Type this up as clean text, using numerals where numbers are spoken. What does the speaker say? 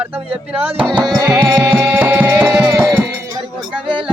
అర్థం చెప్పినాది. మరి ఒకవేళ.